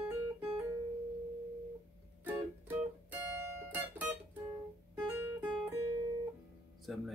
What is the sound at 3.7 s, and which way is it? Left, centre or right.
Music, centre.